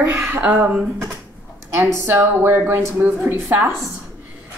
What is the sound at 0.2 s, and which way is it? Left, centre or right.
Speech, right.